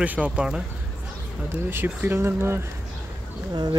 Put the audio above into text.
ഷോപ്പാണ്. അത് ഷിപ്പിൽ നിന്ന്.